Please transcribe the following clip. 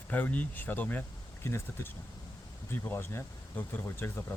W pełni świadomie, kinestetycznie. Brzmi poważnie, dr Wojciech zaprasza.